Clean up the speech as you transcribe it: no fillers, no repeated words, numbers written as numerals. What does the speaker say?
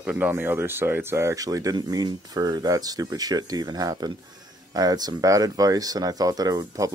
Happened on the other sites. I actually didn't mean for that stupid shit to even happen. I had some bad advice and I thought that I would publish.